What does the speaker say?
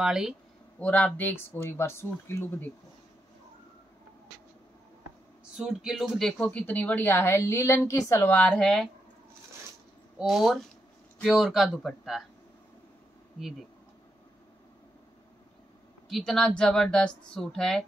वाली। और आप देख सको एक बार सूट की लुक देखो, सूट की लुक देखो कितनी बढ़िया है। लीलन की सलवार है और प्योर का दुपट्टा। ये देखो कितना जबरदस्त सूट है।